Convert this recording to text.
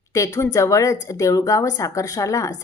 तेथून जवळच देऊळगाव साखरशाला.